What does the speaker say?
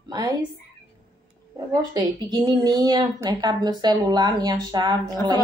Mas eu gostei. Pequenininha, né? Cabe meu celular, minha chave, um